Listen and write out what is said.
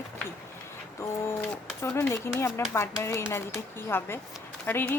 কী। তো চলুন দেখে নিই আপনার পার্টনারের এনার্জিটা কী হবে। রিডিং।